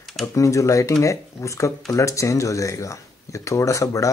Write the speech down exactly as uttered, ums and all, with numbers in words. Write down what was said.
अपनी जो लाइटिंग है उसका कलर चेंज हो जाएगा। ये थोड़ा सा बड़ा।